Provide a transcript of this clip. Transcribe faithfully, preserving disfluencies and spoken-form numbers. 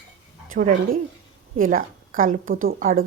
చూడండి, ఇలా కలుపుతూ అడుగు.